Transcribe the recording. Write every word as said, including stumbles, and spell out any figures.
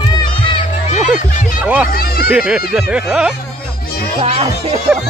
Wah.